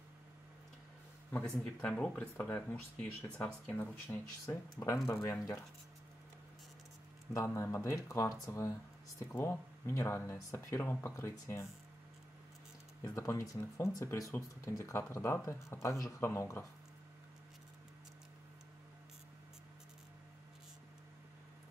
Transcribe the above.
Магазин VIPTime.ru представляет мужские швейцарские наручные часы бренда Wenger. Данная модель кварцевое стекло, минеральное, с сапфировым покрытием. Из дополнительных функций присутствует индикатор даты, а также хронограф.